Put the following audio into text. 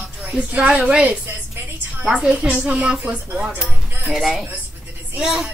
It's dry erase. Markers can come off with water. It ain't. No.